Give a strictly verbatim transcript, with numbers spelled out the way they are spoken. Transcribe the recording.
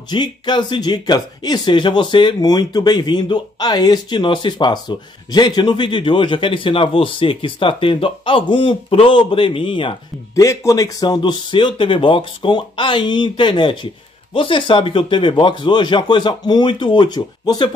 Dicas e Dicas, e seja você muito bem-vindo a este nosso espaço. Gente, no vídeo de hoje eu quero ensinar você que está tendo algum probleminha de conexão do seu T V Box com a internet. Você sabe que o T V Box hoje é uma coisa muito útil. Você